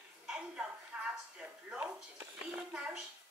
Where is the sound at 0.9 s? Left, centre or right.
Right.